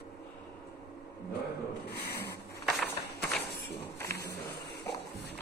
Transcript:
Давай трошки. Все.